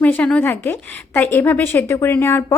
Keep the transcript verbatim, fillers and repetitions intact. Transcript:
মেশানো থাকে, তাই এভাবে সেদ্ধ করে নেওয়ার পর।